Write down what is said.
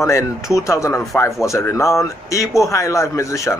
In 2005, was a renowned Igbo highlife musician.